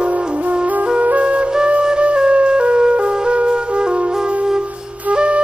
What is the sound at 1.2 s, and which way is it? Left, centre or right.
Flute, right.